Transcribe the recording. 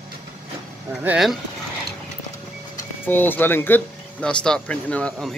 And then, falls well and good. They'll start printing them out on